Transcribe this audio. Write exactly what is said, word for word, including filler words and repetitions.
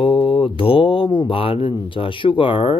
너무 많은, 자, sugar.